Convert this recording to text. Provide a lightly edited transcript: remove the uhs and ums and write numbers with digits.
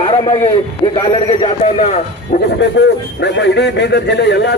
ಆರಾಮಾಗಿ ಈ ಕಾಲ್ನಡಿಗೆ ಜಾಥಾವನ್ನ ಮುಗಿಸಬೇಕು. ನಮ್ಮ ಇಡೀ ಬೀದರ್ ಜಿಲ್ಲೆ ಎಲ್ಲಾ.